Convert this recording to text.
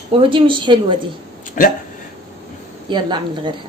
ودي مش حلوة دي. لا. يلا اعمل غيرها.